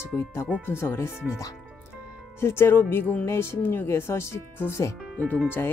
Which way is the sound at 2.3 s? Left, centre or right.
Left.